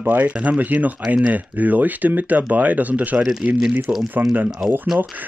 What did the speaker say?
Dann haben wir hier noch eine Leuchte mit dabei. Das unterscheidet eben den Lieferumfang dann auch noch.